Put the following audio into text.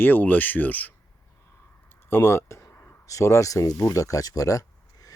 Ulaşıyor. Ama sorarsanız burada kaç para?